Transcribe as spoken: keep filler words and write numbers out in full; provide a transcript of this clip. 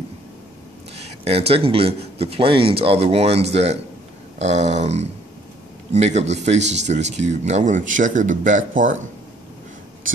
And technically, the planes are the ones that um, make up the faces to this cube. Now I'm gonna checker the back part.